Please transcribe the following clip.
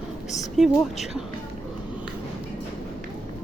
Співоча.